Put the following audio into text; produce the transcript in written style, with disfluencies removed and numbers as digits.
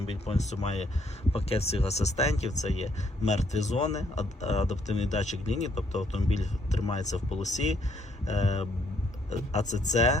Автомобіль повністю має пакет всіх асистентів, це є мертві зони, адаптивний датчик лінії, тобто автомобіль тримається в полосі, АЦЦ.